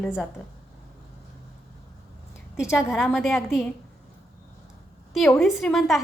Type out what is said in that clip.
जातं. तिच्या घरामध्ये अगदी ती एवढी श्रीमंत आहे.